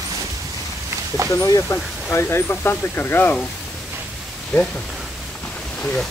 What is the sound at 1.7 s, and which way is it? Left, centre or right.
Speech, left.